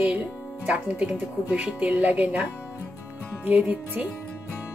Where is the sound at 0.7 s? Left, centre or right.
Right.